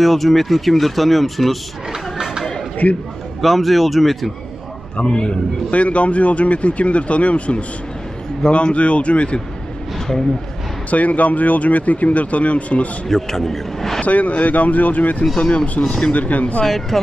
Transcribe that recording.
Yolcu Metin kimdir, tanıyor musunuz? Kim? Gamze Yolcu Metin. Tanımıyorum. Sayın Gamze Yolcu Metin kimdir, tanıyor musunuz? Gamze Yolcu Metin. Tanımıyorum. Sayın Gamze Yolcu Metin kimdir, tanıyor musunuz? Yok, tanımıyorum. Sayın Gamze Yolcu Metin'i tanıyor musunuz? Kimdir kendisi? Hayır,